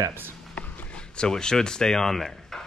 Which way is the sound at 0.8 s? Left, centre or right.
Left.